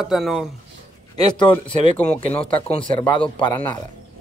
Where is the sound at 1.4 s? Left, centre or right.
Centre.